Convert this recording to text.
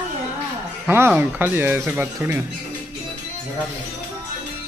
हाँ खाली है, ऐसे बात थोड़ी है।